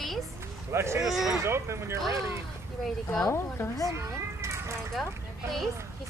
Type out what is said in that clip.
Lexi, the swing's open when you're ready. You ready to go? You Oh, go ahead. Swing? You wanna go? Please?